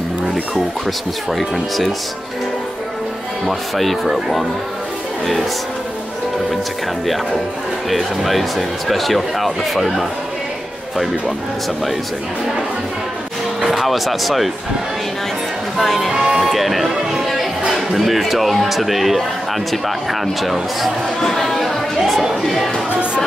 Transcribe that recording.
Really cool Christmas fragrances. My favourite one is the Winter Candy Apple. It is amazing, especially out the foamy one. It's amazing. How was that soap? Really nice. I'm buying it. We're getting it. We moved on to the anti-bac hand gels.